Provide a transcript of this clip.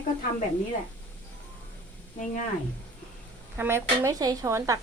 ก็ทำแบบนี้แหละ ง่าย ทำไมคุณไม่ใช้ช้อนตัก